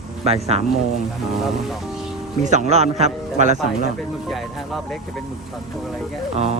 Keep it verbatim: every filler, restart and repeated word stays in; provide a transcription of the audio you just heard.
บ่ายสามโมงอ๋อ รอบสอง มีสองรอบนะครับ วันละสองรอบ จะเป็นหมึกใหญ่นะฮะรอบเล็กจะเป็นหมึกช็อตพวกอะไรเงี้ย อ๋อ